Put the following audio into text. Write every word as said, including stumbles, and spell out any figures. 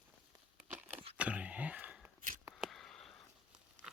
Три.